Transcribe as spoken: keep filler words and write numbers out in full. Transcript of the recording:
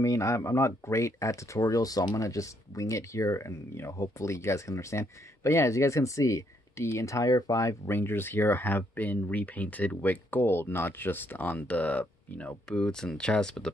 I mean, I'm, I'm not great at tutorials, so I'm gonna just wing it here, and, you know, hopefully you guys can understand. But yeah, as you guys can see, the entire five Rangers here have been repainted with gold, not just on the, you know, boots and chest, but the